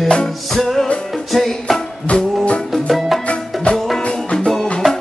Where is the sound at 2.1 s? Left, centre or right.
Left.